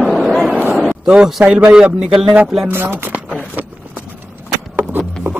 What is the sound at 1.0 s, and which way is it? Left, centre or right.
Speech, centre.